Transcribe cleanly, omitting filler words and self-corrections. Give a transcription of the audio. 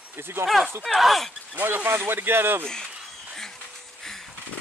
Is he going for a super? Mario finds a way to get out of it.